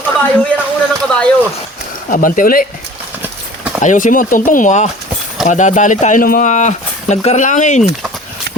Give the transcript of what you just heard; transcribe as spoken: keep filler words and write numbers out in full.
Kabayo, yan ang una ng kabayo. Abante uli. Ayusin mo, tuntong mo ah. Madadali tayo ng mga nagkarlangin.